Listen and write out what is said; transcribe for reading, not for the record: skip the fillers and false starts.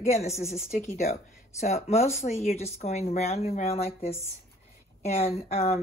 Again, this is a sticky dough. So mostly you're just going round and round like this. And